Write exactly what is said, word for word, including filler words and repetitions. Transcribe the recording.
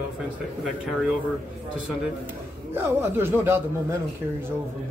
Offense that, that carry over to Sunday? Yeah, well, there's no doubt the momentum carries over.